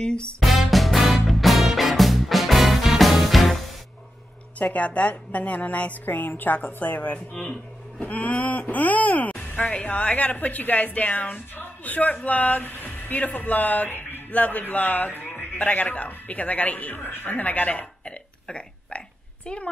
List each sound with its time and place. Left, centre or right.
0.0 s speech: centre
0.4 s music: centre
4.6 s a woman's voice: left
17.0 s a woman's voice: left
18.5 s burping: left